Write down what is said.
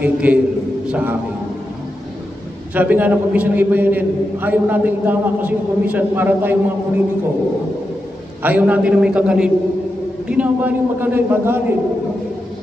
Care sa akin. Sabi nga ng komisyon ng iba yan, ayaw natin itama kasi kumisan para tayo mga politiko. Ayaw natin na may kagalit. Di na baling magalit.